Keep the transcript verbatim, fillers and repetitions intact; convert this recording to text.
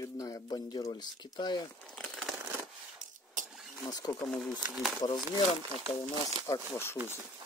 Очередная бандероль с Китая. Насколько могу судить по размерам, это у нас аквашузы.